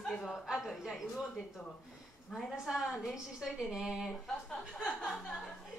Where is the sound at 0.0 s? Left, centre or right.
Centre.